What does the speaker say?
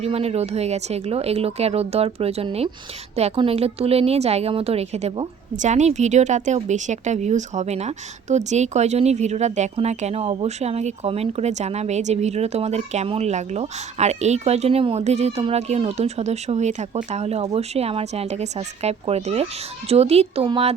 পরিমাণে রোদ হয়ে গেছে এগুলোকে আর রোদ দেওয়ার প্রয়োজন নেই। তো এখন এগুলো তুলে নিয়ে জায়গা মতো রেখে দেবো। জানি ভিডিওটাতেও বেশি একটা ভিউজ হবে না, তো যেই কয়জনই ভিডিওটা দেখো না কেন অবশ্যই আমাকে কমেন্ট করে জানাবে যে ভিডিওটা তোমাদের কেমন লাগলো। আর এই কয়জনের মধ্যে যদি তোমরা কেউ নতুন সদস্য হয়ে থাকো তাহলে অবশ্যই আমার চ্যানেলটাকে সাবস্ক্রাইব করে দেবে। যদি তোমাদের।